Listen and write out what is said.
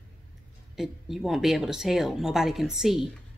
You won't be able to tell. Nobody can see.